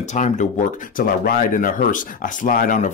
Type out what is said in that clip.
Time to work till I ride in a hearse. I slide on a